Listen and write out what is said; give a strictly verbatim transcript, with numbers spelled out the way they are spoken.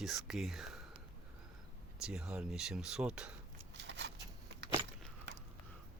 Тиски. Ці гарні сімсот.